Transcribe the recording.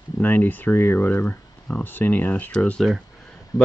93 or whatever. I don't see any Astros there.